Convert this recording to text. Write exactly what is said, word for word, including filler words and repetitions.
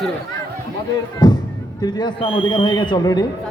আমাদের তৃতীয় স্থান অধিকার হয়ে গেছে অলরেডি।